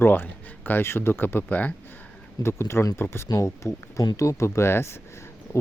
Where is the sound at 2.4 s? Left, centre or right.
Left.